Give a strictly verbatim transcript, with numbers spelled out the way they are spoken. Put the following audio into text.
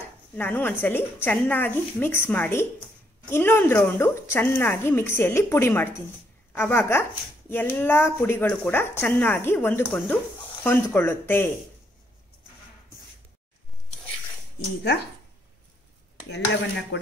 ನಾನು ಒಂದ್ಸಲಿ ಚೆನ್ನಾಗಿ ಮಿಕ್ಸ್ ಮಾಡಿ ಇನ್ನೊಂದು ರೌಂಡು ಚೆನ್ನಾಗಿ ಮಿಕ್ಸಿಯಲ್ಲಿ ಪುಡಿ ಮಾಡ್ತೀನಿ. ಆವಾಗ ಎಲ್ಲ ಪುಡಿಗಳು ಕೂಡ ಚೆನ್ನಾಗಿ ಒಂದಕ್ಕೊಂದು ಹೊಂದ್ಕೊಳ್ಳುತ್ತೆ. ಈಗ ಎಲ್ಲವನ್ನ ಕೂಡ.